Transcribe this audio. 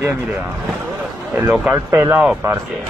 Mire, el local pelado, parce.